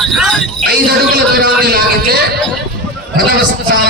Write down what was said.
5 అడుగుల దూరాన్ని లాగితే 10వ స్థానం.